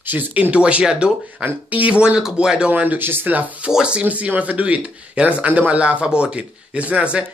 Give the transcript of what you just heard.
She's into what she a do, and even when the boy don't want to do it, she still a force him see him to do it. You understand? And them a laugh about it. You see what I say?